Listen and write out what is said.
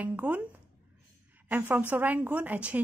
Serangoon, and from Serangoon I changed